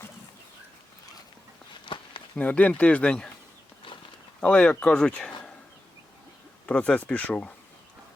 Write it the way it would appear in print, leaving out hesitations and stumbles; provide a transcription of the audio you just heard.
Не один тиждень, але, як кажуть, процес пішов.